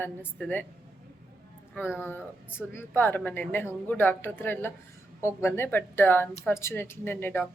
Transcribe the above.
ಅನ್ನಿಸ್ತಿದೆ. ಸ್ವಲ್ಪ ಆರಾಮ. ನಿನ್ನೆ ಹಾಗೂ ಡಾಕ್ಟ್ರ್ ಹತ್ರ ಎಲ್ಲ ಹೋಗಿ ಬಂದೆ, ಬಟ್ ಅನ್ಫಾರ್ಚುನೇಟ್ಲಿ ನಿನ್ನೆ ಡಾಕ್ಟರ್.